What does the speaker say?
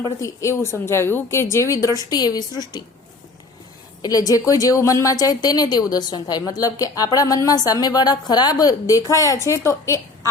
પરથી એવું સમજાવ્યું કે જેવી દ્રષ્ટિ એવી સૃષ્ટિ. એટલે જે કોઈ જેવું મનમાં ચાહે તેને તેવું દર્શન થાય. મતલબ કે આપણા મનમાં સામેવાળા ખરાબ દેખાયા છે તો એ.